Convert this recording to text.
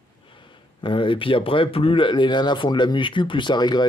Et puis après, plus les nanas font de la muscu, plus ça régresse.